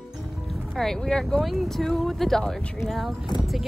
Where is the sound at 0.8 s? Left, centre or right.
Centre.